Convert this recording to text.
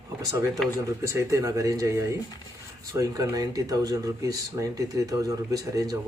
ఒక 7,000 రూపీస్ అయితే నాకు అరేంజ్ అయ్యాయి. సో ఇంకా 90,000 rupees, 93,000 rupees arrange అవ్వాలి.